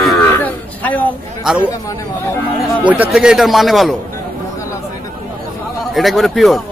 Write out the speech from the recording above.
আর ওইটার থেকে এটার মানে ভালো, এটা একবারে পিওর।